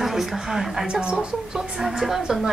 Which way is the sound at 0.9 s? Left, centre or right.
Right.